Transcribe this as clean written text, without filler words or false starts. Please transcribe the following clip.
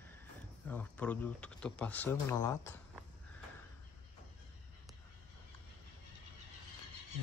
É o produto que tô passando na lata.